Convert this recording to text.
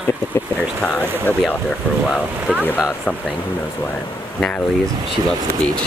There's Todd. He'll be out there for a while, thinking about something, who knows what. Natalie's, she loves the beach.